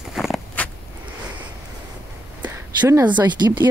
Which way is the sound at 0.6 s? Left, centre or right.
Centre.